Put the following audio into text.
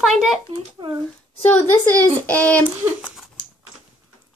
Find it. So this is a